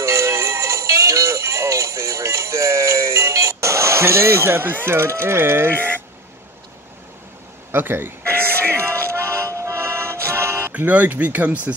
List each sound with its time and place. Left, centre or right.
0.0 s music: right
4.8 s speech: right
7.7 s music: right
10.7 s speech: right